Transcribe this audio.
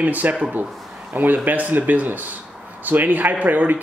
Inseparable, and we're the best in the business. So any high priority